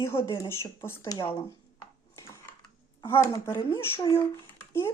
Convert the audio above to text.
Години, щоб постояло. Гарно перемішую і